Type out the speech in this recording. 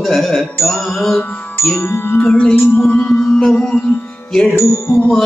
எங்களை முன்னம் எழுப்புவார்.